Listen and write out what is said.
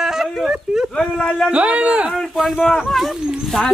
જોયું લાલ્યાનું? જોયું ને? પનમાં.